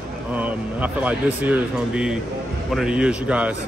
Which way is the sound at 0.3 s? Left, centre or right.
Centre.